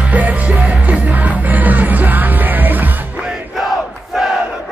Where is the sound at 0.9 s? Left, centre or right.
Right.